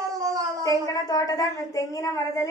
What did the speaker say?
ತೆಂಗಿನ ತೋಟದ ತೆಂಗಿನ ಮರದಲ್ಲಿ.